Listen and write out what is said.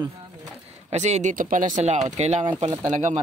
Kasi dito pala sa laot, kailangan pala talaga.